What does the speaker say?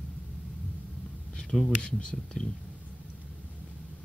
183.